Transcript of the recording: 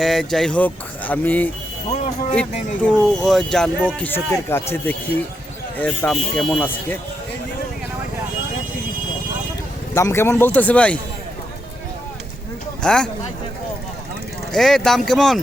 যাই হোক, আমি একটু জানবো কৃষকের কাছে, দেখি এর দাম কেমন আজকে। দাম কেমন বলতেছে ভাই? হ্যাঁ, এ দাম কেমন?